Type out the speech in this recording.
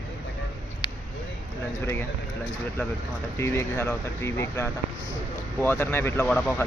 Lunch break आहे, lunch ब्रेकला भेटतो. आता टी ब्रेक झाला होता, टी ब्रेकला आता पोहा तर नाही भेटला, वडापाव खाल्ला.